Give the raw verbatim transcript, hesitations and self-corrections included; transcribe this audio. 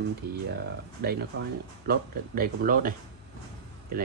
Thì đây nó có lốt, đây có một lốt này. Cái này.